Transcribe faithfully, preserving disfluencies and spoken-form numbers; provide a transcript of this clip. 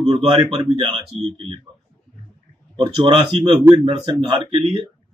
गुरुद्वारे पर भी जाना चाहिए किले पर। और चौरासी में हुए नरसंहार के लिए।